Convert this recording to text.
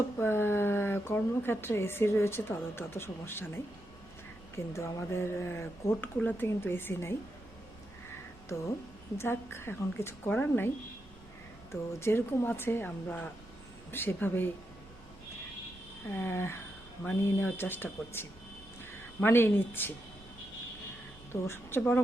কর্মক্ষেত্রে এসি রয়েছে তাদের তত সমস্যা নেই, কিন্তু আমাদের কোর্টগুলোতে কিন্তু এসি নাই। তো যাক, এখন কিছু করার নাই, তো যেরকম আছে আমরা সেভাবেই মানিয়ে নেওয়ার চেষ্টা করছি, মানিয়ে নিচ্ছি। তো সবচেয়ে বড়